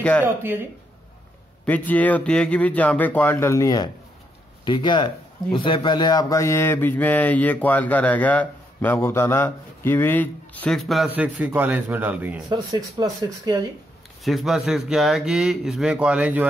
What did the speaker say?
क्या होती है जी? पिच ये होती है कि भी जहाँ पे कॉइल डलनी है, ठीक है। उससे पहले आपका ये बीच में ये कॉइल का रह गया, मैं आपको बताना कि भी 6+6 की कॉइलें इसमें डल रही हैं। सर 6+6 क्या जी? 6+6 क्या है कि इसमें कॉइलें जो।